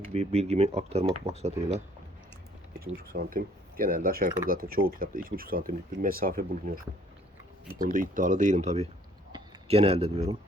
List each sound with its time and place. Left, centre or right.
0.1 s speech: centre
2.8 s speech: right
7.8 s speech: right